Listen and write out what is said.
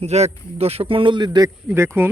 যাক দর্শক মণ্ডলী, দেখুন।